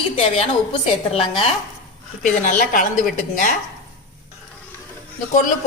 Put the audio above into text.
தேவையான உப்பு சேர்த்துடலாங்க. இப்போ இதை நல்லா கலந்து விட்டுக்குங்க. இந்த கொள்ளு.